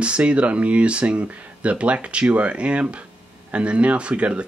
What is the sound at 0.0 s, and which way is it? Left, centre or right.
Speech, right.